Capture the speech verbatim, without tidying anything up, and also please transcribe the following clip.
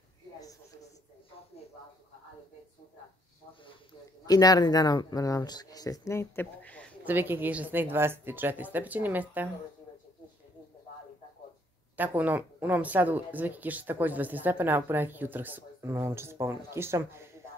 I naredni dan nanovački kiše sneg, za vikend kiša sneg dvadeset četiri stepećeni mesta. Tako u Novom, u Novom Sadu za vikend kiša takođe dvadeset tri stepena, a u ponedeljak i utorak novočas povremeno kišom.